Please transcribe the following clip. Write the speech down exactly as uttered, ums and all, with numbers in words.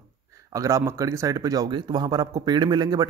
अगर आप मक्कड़ की साइड पे जाओगे तो वहाँ पर आपको पेड़ मिलेंगे, बट।